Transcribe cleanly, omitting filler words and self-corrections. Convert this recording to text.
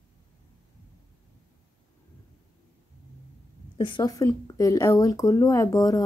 الصف الأول كله عبارة.